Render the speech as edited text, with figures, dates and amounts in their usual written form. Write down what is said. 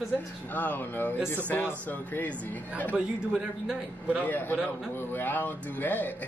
Possessed you? I don't know. It just sounds so crazy. But you do it every night without nothing. Well, I don't do that.